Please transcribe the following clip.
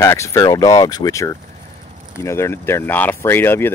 Packs of feral dogs, which are, you know, they're not afraid of you.